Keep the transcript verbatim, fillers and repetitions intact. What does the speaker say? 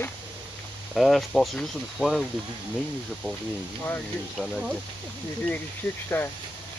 Euh, je passais juste une fois au début de mai, j'ai pas rien vu. Ouais, mais ça a l'air que- J'ai vérifié que c'était.